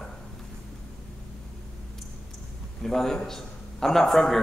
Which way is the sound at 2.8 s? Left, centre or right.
Centre.